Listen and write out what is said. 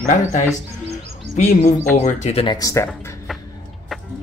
Magnetized, we move over to the next step.